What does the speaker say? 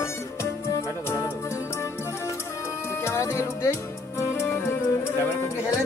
Camera দিকে look দেই। হেলে।